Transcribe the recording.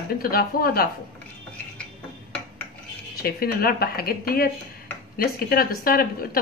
حابين تضعفوها ضعفوها. شايفين الأربع حاجات ديت؟ ناس كتير هتستغرب بتقول طب.